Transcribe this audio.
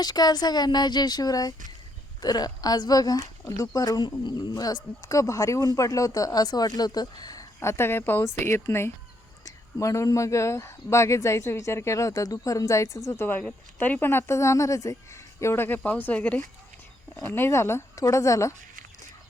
नमस्कार सगळ्यांना, जय शिवराय. तर आज बघा, दुपारून इतकं भारी ऊन पडलं होतं, असं वाटलं होतं आता काय पाऊस येत नाही, म्हणून मग बागेत जायचा विचार केला होता. दुपारून जायचंच होतं बागेत, तरी पण आता जाणारच आहे. एवढा काही पाऊस वगैरे नाही झाला, थोडा झाला.